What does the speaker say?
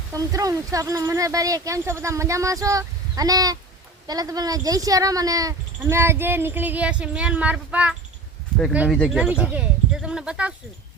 તો મિત્રો, હું છું આપનો મનહર બારીયા. કેમ છો બધા? મજામાં છો? અને પહેલાં તો તમને જય સિયારામ. અને અમે આજે નીકળી ગયા છે મેન મારા પપ્પા કંઈક નવી જગ્યા નવી જગ્યાએ, તે તમને બતાવશું.